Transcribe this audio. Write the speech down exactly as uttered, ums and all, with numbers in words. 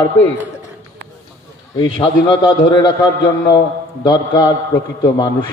পারবে? এই স্বাধীনতা ধরে রাখার জন্য দরকার প্রকৃত মানুষ।